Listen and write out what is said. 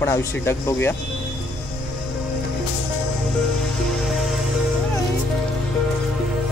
आपण आयुष्य डक बघूया.